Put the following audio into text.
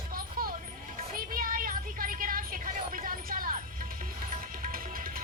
কখন সিবিআই আধিকারিকেরা সেখানে অভিযান চালান।